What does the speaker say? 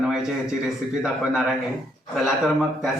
बनवायची ह्याची रेसिपी दाखवणार आहे. चला तर मग त्या.